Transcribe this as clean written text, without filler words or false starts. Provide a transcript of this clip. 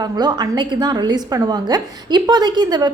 அன்னைக்கு தான் ரிலீஸ் பண்ணுவாங்க. இப்போதைக்கு இந்த வெப்